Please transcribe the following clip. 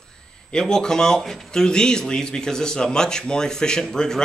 It will come out through these leads because this is a much more efficient bridge.